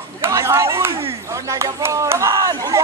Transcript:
Come on, Chinese! Come on!